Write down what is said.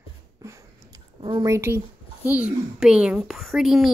Oh, matey, he's being pretty mean.